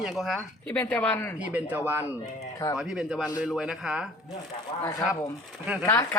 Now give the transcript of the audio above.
ยังก็คะ พี่เบญจวรรณ พี่เบญจวรรณ ครับ ขอให้พี่เบญจวรรณรวยๆนะคะ นะครับผมค้า